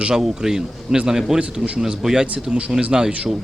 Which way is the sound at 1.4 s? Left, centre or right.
Right.